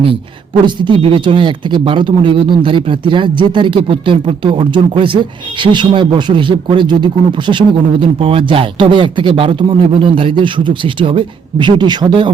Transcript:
নেই। পরিস্থিতি বিবেচনায় 1 থেকে 12তম নিবন্ধনধারী প্রার্থীরা যে তারিখে প্রত্যয়নপত্র অর্জন করেছে সেই সময় বছর হিসেব করে যদি কোনো প্রশাসনিক অনুমোদন পাওয়া যায়, তবে 1 থেকে 12তম নিবন্ধনধারীদের সুযোগ সৃষ্টি হবে। বিষয়টি সদয়।